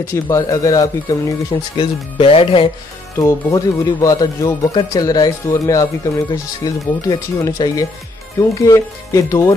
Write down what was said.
अच्छी बात। अगर आपकी communication skills bad हैं तो बहुत ही बुरी बात है। जो वक्त चल रहा है इस दौर में आपकी कम्युनिकेशन स्किल्स बहुत ही अच्छी होनी चाहिए, क्योंकि ये दौर।